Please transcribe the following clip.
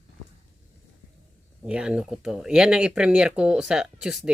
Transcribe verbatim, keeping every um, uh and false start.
Yan, ano ko to. Yan ang i-premiere ko sa Tuesday.